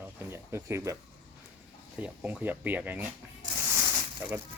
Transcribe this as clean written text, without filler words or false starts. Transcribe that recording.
ส่วนใหญ่ก็คือแบบ ขยะปงขยะเปียกอะไรเงี้ย เราก็